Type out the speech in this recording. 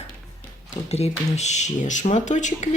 Потрібно ще шматочок.